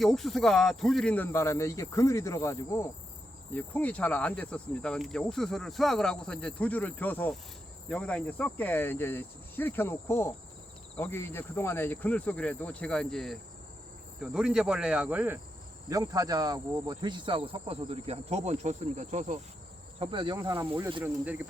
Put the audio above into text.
옥수수가 두 줄 있는 바람에 이게 그늘이 들어가지고 콩이 잘 안 됐었습니다. 근데 이제 옥수수를 수확을 하고서 이제 두 줄을 벼서 여기다 이제 썩게 이제 실켜 놓고 여기 이제 그동안에 이제 그늘 속이라도 제가 이제 노린재벌레 약을 명타자하고 뭐 데시스하고 섞어서도 이렇게 한 두 번 줬습니다. 줘서 전번에 영상 한번 올려드렸는데 이렇게.